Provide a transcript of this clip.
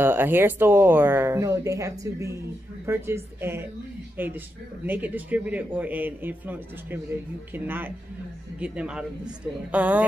A hair store? Or? No, they have to be purchased at a Naked distributor or an Influence distributor. You cannot get them out of the store.